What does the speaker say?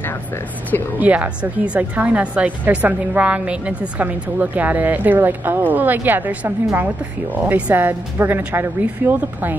This too. Yeah, so he's like telling us like there's something wrong, maintenance is coming to look at it. They were like, oh, like yeah, there's something wrong with the fuel. They said, we're gonna try to refuel the plane.